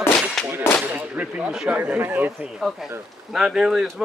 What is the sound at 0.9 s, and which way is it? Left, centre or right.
A man's voice, right.